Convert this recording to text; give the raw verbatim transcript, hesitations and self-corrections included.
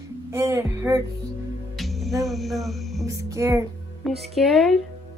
And it hurts. No, no, I'm scared. You scared?